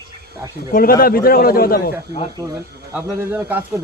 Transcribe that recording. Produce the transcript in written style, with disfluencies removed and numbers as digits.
কলকাতা ভিতরে কোনো যাবো। আশীর্বাদ করবেন, আপনাদের যেন কাজ করতে।